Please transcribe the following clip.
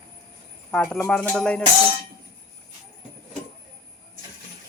പാട്ടെല്ലാം പാടുന്നുണ്ടല്ലോ അതിന്റെ അടുത്ത്.